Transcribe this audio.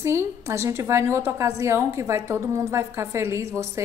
Sim, a gente vai em outra ocasião que vai todo mundo vai ficar feliz, você.